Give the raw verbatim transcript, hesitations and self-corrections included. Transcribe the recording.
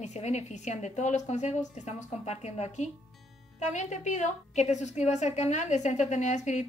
Y se benefician de todos los consejos que estamos compartiendo aquí. También te pido que te suscribas al canal de Centro Atenea Espiritual.